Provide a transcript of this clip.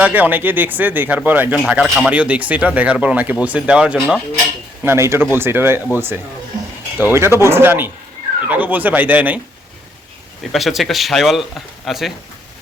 আগে অনেকেই দেখছে, দেখার পর একজন ঢাকার খামারিও দেখছে, এটা দেখার পর ওনাকে বলছে দেওয়ার জন্য। না না, এটারও বলছে, এটা বলছে, তো ওইটা তো বলছে জানি, এটাকেও বলছে, ভাই দেয় নাই। এই পাশে হচ্ছে একটা সাইওয়াল আছে।